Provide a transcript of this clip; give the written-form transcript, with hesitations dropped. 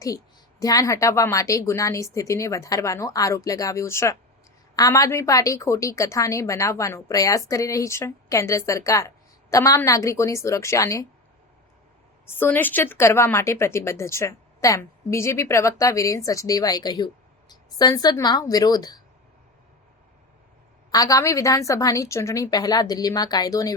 ધ્યાન હટાવવા માટે ગુનાની સ્થિતિને વધારવાનો આરોપ લગાવ્યો છે. આમ આદમી પાર્ટી ખોટી કથાને બનાવવાનો પ્રયાસ કરી રહી છે. કેન્દ્ર સરકાર તમામ નાગરિકોની સુરક્ષાને સુનિશ્ચિત કરવા માટે પ્રતિબદ્ધ છે, તેમ બીજેપી પ્રવક્તા વિરેન સચદેવાએ કહ્યું. સંસદમાં વિરોધ. આગામી વિધાનસભાની ચૂંટણી પહેલા દિલ્હીમાં કાયદો અને